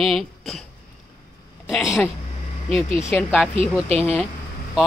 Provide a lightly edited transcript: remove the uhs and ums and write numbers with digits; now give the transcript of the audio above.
Nutrition काफ़ी होते हैं।